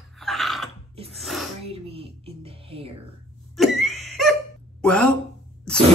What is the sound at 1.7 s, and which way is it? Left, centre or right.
Music, centre.